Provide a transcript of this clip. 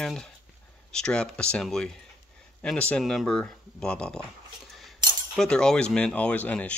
And strap assembly, and a SN number, blah, blah, blah. But they're always mint, always unissued.